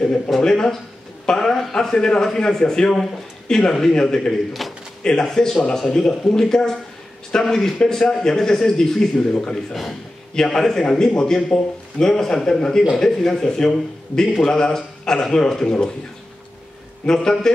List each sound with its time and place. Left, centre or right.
0.4 s a man's voice: centre
4.6 s a sound: centre
5.0 s a man's voice: centre
17.0 s a man's voice: centre